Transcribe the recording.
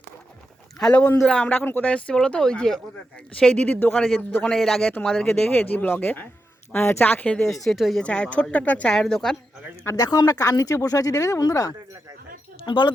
Hello বন্ধুরা, আমরা এখন কোথায় এসেছি বলো তো? ওই যে সেই দিদির দোকানে, যে দোকানে এর আগে তোমাদেরকে দেখেছি ব্লগে, চা খেতে এসেছি। একটু ওই যে চায়ের ছোট্ট একটা চায়ের দোকান। আর দেখো আমরা কার নিচে বসে আছি, দেখেছো বন্ধুরা? বলো।